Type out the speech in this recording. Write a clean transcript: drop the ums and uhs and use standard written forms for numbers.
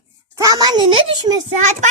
Tamam anne, ne düşmesi? Hadi.